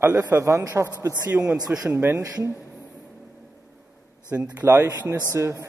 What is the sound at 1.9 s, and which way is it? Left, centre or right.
Speech, right.